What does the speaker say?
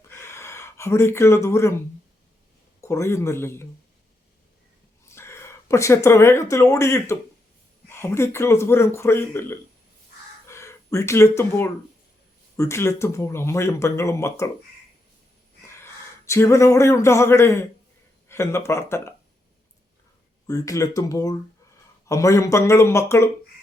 അവിടേക്കുള്ള ദൂരം കുറയുന്നില്ലല്ലോ. പക്ഷെ എത്ര വേഗത്തിൽ ഓടിയിട്ടും അവിടേക്കുള്ള ദൂരം കുറയുന്നില്ലല്ലോ. വീട്ടിലെത്തുമ്പോൾ അമ്മയും പെങ്ങളും മക്കളും ജീവനോടെ ഉണ്ടാകണേ എന്ന പ്രാർത്ഥന. വീട്ടിലെത്തുമ്പോൾ അമ്മയും പെങ്ങളും മക്കളും.